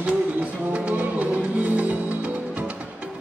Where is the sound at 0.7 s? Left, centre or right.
Right.